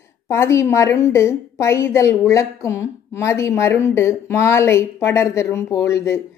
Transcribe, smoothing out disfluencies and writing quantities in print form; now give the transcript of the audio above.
பதி மருண்டு பைதல் உழக்கும் மதி மருண்டு மாலை படர்தரும் பொழுது.